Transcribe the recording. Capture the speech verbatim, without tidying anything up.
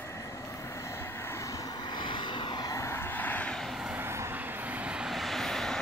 (no speech)